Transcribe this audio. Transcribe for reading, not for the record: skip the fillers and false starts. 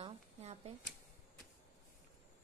यहाँ पे।